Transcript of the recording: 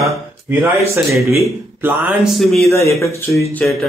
విరాయిడ్స్ అనేటివి ప్లాంట్స్ మీద ఎఫెక్ట్ చూపించేట.